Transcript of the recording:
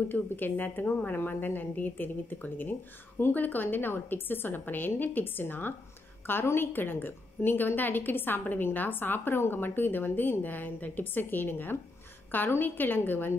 யூடியூபுக்கு எல்லாத்துக்கும் மனமார்ந்த நன்றியை தெரிவித்துக் கொள்கிறேன். உங்களுக்கு வந்து நான் ஒரு டிப்ஸு சொல்ல போகிறேன். என்ன டிப்ஸுனா, கருணைக்கிழங்கு நீங்கள் வந்து அடிக்கடி சாப்பிடுவீங்களா? சாப்பிட்றவங்க மட்டும் இதை வந்து இந்த டிப்ஸை கேளுங்க. கருணைக்கிழங்கு வந்து